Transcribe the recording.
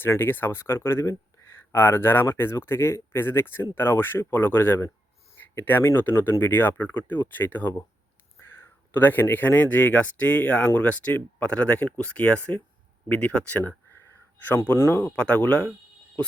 চ্যানেলটিকে সাবস্ক্রাইব করে দিবেন। আর যারা আমার ফেসবুক থেকে পেজে দেখছেন তারা অবশ্যই ফলো করে যাবেন, এতে আমি নতুন নতুন ভিডিও আপলোড করতে উৎসাহিত হব। তো দেখেন এখানে যে গাছটি, আঙ্গুর গাছটির পাতাটা দেখেন কুচকি আছে, বৃদ্ধি পাচ্ছে না, সম্পূর্ণ পাতাগুলা।